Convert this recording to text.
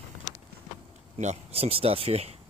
You know, some stuff here.